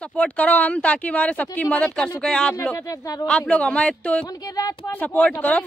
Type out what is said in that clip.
Support करो हम, ताकि हमारे सबकी मदद कर सके। आप लोग हमारे तो सपोर्ट करो।